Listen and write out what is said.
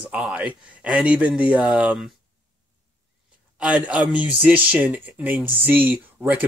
I, and even a musician named Z